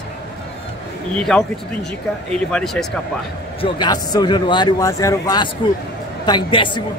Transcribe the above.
E ao que tudo indica, ele vai deixar escapar. Jogaço São Januário, 1-0 Vasco, tá em 15º.